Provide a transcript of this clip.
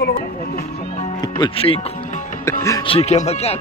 O Chico. Chico é macaco.